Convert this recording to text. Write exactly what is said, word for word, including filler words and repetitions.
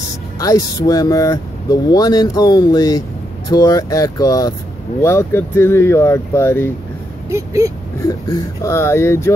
Ice swimmer, the one and only Tor Eckhoff. Welcome to New York, buddy. Uh, you enjoy.